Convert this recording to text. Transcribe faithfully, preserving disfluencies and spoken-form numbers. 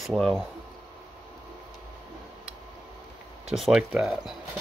Slow. Just like that.